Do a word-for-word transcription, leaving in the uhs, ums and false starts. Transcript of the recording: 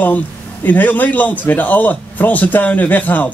In heel Nederland werden alle Franse tuinen weggehaald.